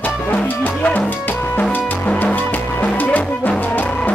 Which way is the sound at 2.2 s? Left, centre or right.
Left.